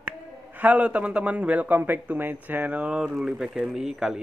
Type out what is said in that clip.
Halo teman-teman, welcome back to my channel Ruli PGMI. Kali